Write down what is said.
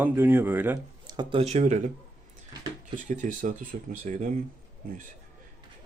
Dönüyor böyle. Hatta çevirelim. Keşke tesisatı sökmeseydim. Neyse.